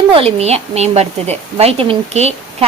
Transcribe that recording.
வலிமையை மேம்படுத்துது. Vitamin K,